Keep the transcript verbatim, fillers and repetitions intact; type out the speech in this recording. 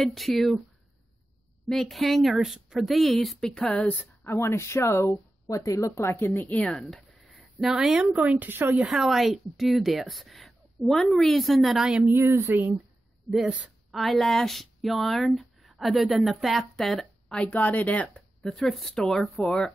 To make hangers for these because I want to show what they look like in the end. Now I am going to show you how I do this. One reason that I am using this eyelash yarn, other than the fact that I got it at the thrift store for